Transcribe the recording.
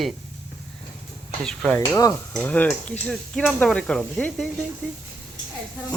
Fish fry. ও কি কি রান্না বাড়ি করো? দে দে দে দে।